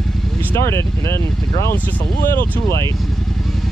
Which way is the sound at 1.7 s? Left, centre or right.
Left.